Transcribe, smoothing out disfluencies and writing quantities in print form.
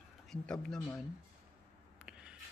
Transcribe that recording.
Hintab naman.